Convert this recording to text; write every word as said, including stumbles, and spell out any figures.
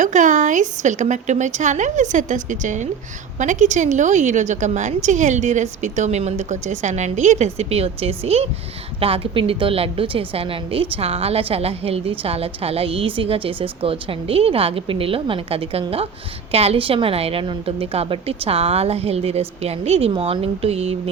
Guys, welcome back to my channel Saritha's Kitchen. మన కిచెన్లో ఈరోజు ఒక మంచి హెల్దీ రెసిపీతో మీ ముందుకు వచ్చేసానండి. రెసిపీ వచ్చేసి రాగి పిండితో లడ్డు చేశానండి. చాలా చాలా హెల్దీ, చాలా చాలా ఈజీగా చేసేసుకోవచ్చండి. రాగి పిండిలో మనకు అధికంగా calcium and iron ఉంటుంది కాబట్టి చాలా హెల్దీ రెసిపీ అండి. ఇది morning to evening.